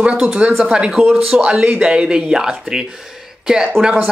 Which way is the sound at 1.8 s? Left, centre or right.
Centre.